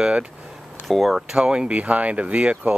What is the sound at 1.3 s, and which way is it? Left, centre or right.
Speech, centre.